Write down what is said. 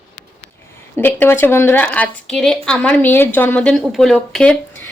দেখতে পাচ্ছ বন্ধুরা, আজকের আমার মেয়ের জন্মদিন উপলক্ষে।